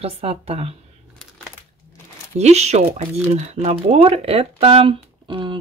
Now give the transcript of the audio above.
Красота. Еще один набор. Это